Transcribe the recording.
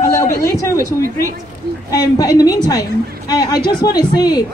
A little bit later, which will be great. But in the meantime, I just want to say